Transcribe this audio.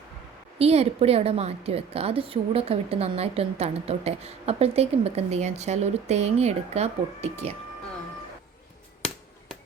ഈ അരിപ്പൊടി അവിടെ മാറ്റി വെക്കുക. അത് ചൂടൊക്കെ വിട്ട് നന്നായിട്ടൊന്ന് തണുത്തോട്ടെ. അപ്പോഴത്തേക്കും നമുക്ക് എന്ത് ചെയ്യാന്ന് വെച്ചാൽ ഒരു തേങ്ങ എടുക്കുക, പൊട്ടിക്കുക.